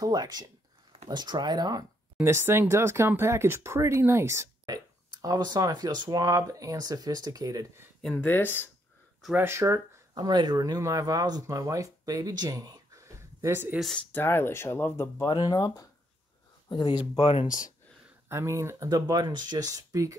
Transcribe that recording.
Collection. Let's try it on. And this thing does come packaged pretty nice. All of a sudden, I feel suave and sophisticated. In this dress shirt, I'm ready to renew my vows with my wife, baby Janie. This is stylish. I love the button up. Look at these buttons. I mean, the buttons just speak